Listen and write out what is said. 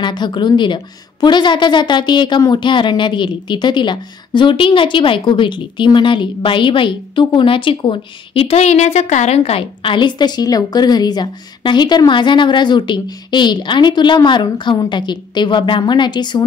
हकलून दिलं. पुढे जाता जाता ती एका मोठ्या अरण्यात गेली. तिथं तिला झोटिंगाची बायको भेटली. ती म्हणाली, बाई बाई, तू कोणाची कोण, इथं येण्याचं कारण काय? आलीस तशी लवकर घरी जा, नाहीतर माझा नवरा झोटिंग येईल आणि तुला मारून खाऊन टाकेल. तेव्हा ब्राह्मणाची सून.